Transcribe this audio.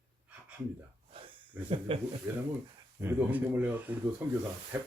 합니다. 그래서 이제 왜냐면 우리도 헌금을 내갖고 우리도 선교사.